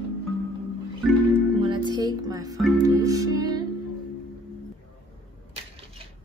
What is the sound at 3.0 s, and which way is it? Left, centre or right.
Speech, centre.